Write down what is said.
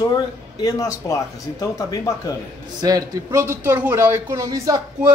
E nas placas, então tá bem bacana. Certo, e produtor rural economiza quanto?